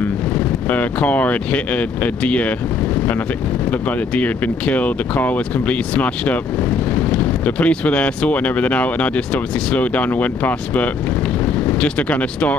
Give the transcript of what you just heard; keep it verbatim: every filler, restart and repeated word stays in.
A car had hit a, a deer, and I think it looked like the deer had been killed. The car was completely smashed up. The police were there sorting everything out, and I just obviously slowed down and went past, but just a kind of stark